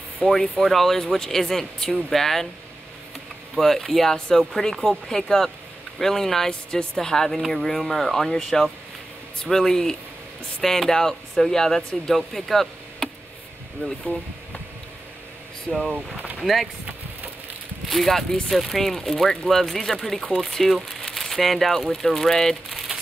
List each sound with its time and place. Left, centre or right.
0.3 s speech: centre
3.5 s speech: centre
13.8 s speech: left
15.7 s speech: centre
17.8 s speech: centre